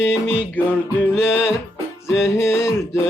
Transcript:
Gördüler zehir.